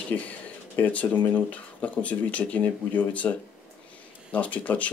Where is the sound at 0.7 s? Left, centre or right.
Left.